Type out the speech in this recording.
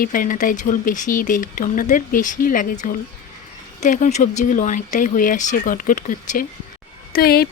পারি না, তাই ঝোল বেশিই দেই একটু, আমাদের বেশিই লাগে ঝোল। তো এখন সবজিগুলো অনেকটাই হয়ে আসছে, গটগট করছে। তো এই।